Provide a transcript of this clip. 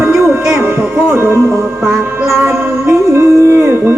ญญูแก้วพระโคดมออกปากลานนี้ผล